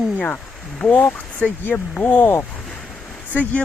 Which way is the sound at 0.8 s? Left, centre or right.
Left.